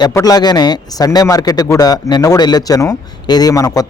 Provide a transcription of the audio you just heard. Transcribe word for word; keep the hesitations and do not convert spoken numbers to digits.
ఎప్పటిలాగానే సండే మార్కెట్కి కూడా నిన్న కూడా వెళ్ళొచ్చాను. ఇది మన కొత్త.